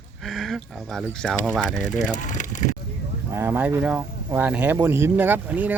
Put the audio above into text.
เอาพาลูกสาวมาหว่านแหด้วยครับ มาไหมพี่น้องหว่านแหบนหินนะครับ อันนี้นะ